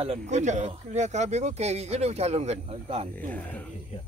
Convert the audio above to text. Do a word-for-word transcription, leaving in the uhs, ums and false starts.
Ku lihat K B ko keri ke dia calon kan. Tentu.